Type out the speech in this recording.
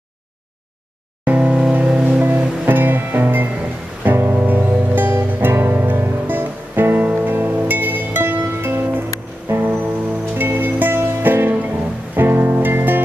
(no speech)